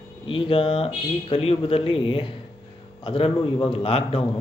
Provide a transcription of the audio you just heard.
ಈಗ ಈ ಕಲಿಯುಗದಲ್ಲಿ, ಅದರಲ್ಲೂ ಇವಾಗ ಲಾಕ್ಡೌನು.